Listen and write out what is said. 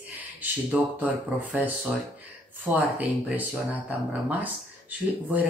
Și doctori, profesori. Foarte impresionat am rămas și voi